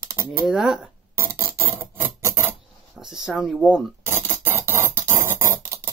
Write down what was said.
Can you hear that? That's the sound you want.